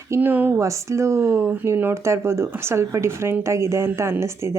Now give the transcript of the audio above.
ಇನ್ನು ಹೊಸ್ಲು ನೀವು ನೋಡ್ತಾ ಇರ್ಬೋದು, ಸ್ವಲ್ಪ ಡಿಫ್ರೆಂಟಾಗಿದೆ ಅಂತ ಅನ್ನಿಸ್ತಿದೆ.